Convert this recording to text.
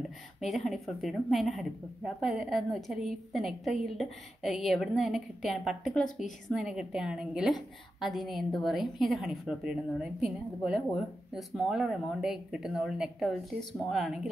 Major honey flow പീരീഡും minor honey flow പീരീഡും. അപ്പോൾ അതെന്ന് വെച്ചാൽ, if the nectar yield എവിടെ നിന്ന് തന്നെ കിട്ടുകയാണ്, പർട്ടിക്കുലർ സ്പീഷീസിൽ നിന്ന് തന്നെ കിട്ടുകയാണെങ്കിൽ അതിനെ എന്ത് പറയും? Major honey flow period എന്ന് പറയും. പിന്നെ അതുപോലെ സ്മോളർ എമൗണ്ടേ കിട്ടുന്നുള്ളൂ, nectar yield small ആണെങ്കിൽ.